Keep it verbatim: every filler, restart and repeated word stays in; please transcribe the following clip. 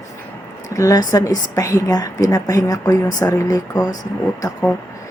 Kadalasan is pahinga. Pinapahinga ko yung sarili ko, yung utak ko.